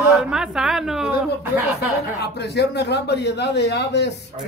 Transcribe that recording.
Al más sano. Podemos también apreciar una gran variedad de aves.